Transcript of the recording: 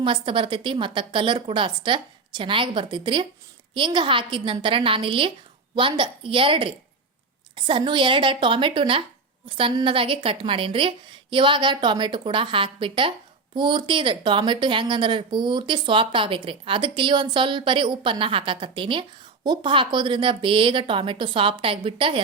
ಮಸ್ತ್ ಬರ್ತೈತಿ ಮತ್ತು ಕಲರ್ ಕೂಡ ಅಷ್ಟೆ ಚೆನ್ನಾಗಿ ಬರ್ತೈತಿ ರೀ. ಹಿಂಗೆ ಹಾಕಿದ ನಂತರ ನಾನಿಲ್ಲಿ ಒಂದು ಎರಡು ರೀ ಸಣ್ಣ ಎರಡು ಟೊಮೆಟೊನ ಸಣ್ಣದಾಗಿ ಕಟ್ ಮಾಡೇನಿ ರೀ. ಇವಾಗ ಟೊಮೆಟೊ ಕೂಡ ಹಾಕಿಬಿಟ್ಟು ಪೂರ್ತಿ ಇದು ಟೊಮೆಟೊ ಹೆಂಗಂದ್ರೆ ಪೂರ್ತಿ ಸಾಫ್ಟ್ ಆಗ್ಬೇಕು ರೀ. ಅದಕ್ಕೆ ಇಲ್ಲಿ ಒಂದು ಸ್ವಲ್ಪ ರೀ ಉಪ್ಪನ್ನು ಹಾಕಾಕತ್ತೀನಿ. ಉಪ್ಪು ಹಾಕೋದ್ರಿಂದ ಬೇಗ ಟೊಮೆಟೊ ಸಾಫ್ಟ್ ಆಗಿಬಿಟ್ಟು.